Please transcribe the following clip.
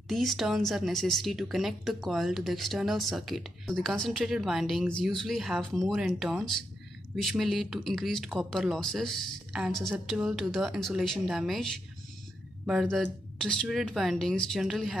These turns are necessary to connect the coil to the external circuit. So the concentrated windings usually have more end turns, which may lead to increased copper losses and susceptible to the insulation damage, but the distributed windings generally have